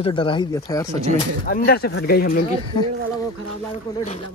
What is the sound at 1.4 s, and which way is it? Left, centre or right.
Speech, left.